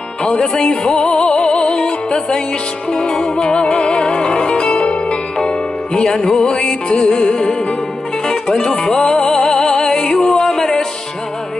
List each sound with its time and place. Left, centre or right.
0.4 s music: centre
5.9 s music: centre